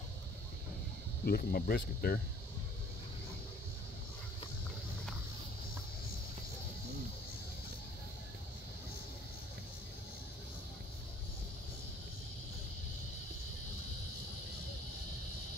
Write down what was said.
Look at my brisket there.